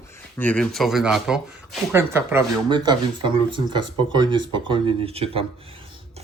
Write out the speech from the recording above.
Nie wiem, co wy na to. Kuchenka prawie umyta, więc tam Lucynka spokojnie, spokojnie, niech cię tam.